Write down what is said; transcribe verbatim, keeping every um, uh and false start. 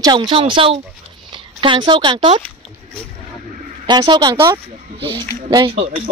Trồng xong sâu, càng sâu càng tốt. Càng sâu càng tốt. Đây.